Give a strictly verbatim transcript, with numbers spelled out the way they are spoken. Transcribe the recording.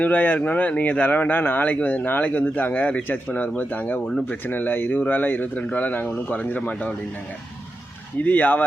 ஐநூறுரூவாயா இருக்கணும்னா நீங்கள் தர வேண்டாம், நாளைக்கு வந்து நாளைக்கு வந்து தாங்க, ரீசார்ஜ் பண்ண வரும்போது தாங்க, ஒன்றும் பிரச்சனை இல்லை, இருபது ரூபாயில் இருபத்தி ரெண்டு ரூபாயில் நாங்கள் ஒன்றும் குறைஞ்சிட மாட்டோம் அப்படின்னாங்க. இது வியாபாரம்.